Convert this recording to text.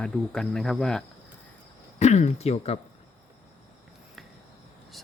ดูกันนะครับว่า เกี่ยวกับ